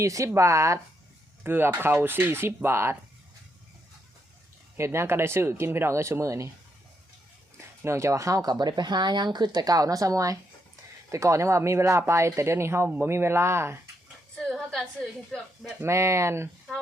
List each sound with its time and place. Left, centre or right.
0.0 s speech: right
1.5 s speech: right
4.8 s speech: right
7.9 s speech: right
8.5 s speech: right
14.5 s a sound: centre
15.3 s speech: centre
15.8 s speech: right